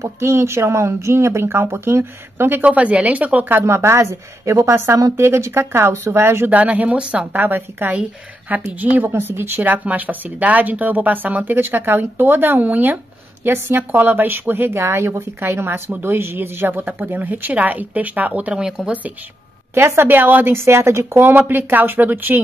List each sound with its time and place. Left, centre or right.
0.0 s speech: right
2.6 s a woman's voice: centre
3.6 s speech: right
6.5 s speech: centre
7.3 s a woman's voice: right
19.7 s a woman's voice: right